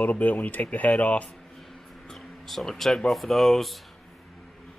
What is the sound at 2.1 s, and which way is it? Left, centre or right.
Speech, centre.